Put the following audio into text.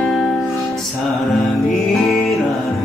사랑이라는.